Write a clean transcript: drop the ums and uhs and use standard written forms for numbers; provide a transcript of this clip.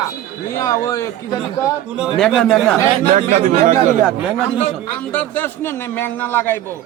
নিয়া ওই কি জানি কয়? মেঘনা, মেঘনা। মেঘনা দিব, মেঘনা দিব। মেঘনা ডিভিশন। আমদার দেশ নে মেঘনা লাগাইবো।